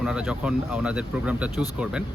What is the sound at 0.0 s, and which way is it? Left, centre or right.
Speech, centre.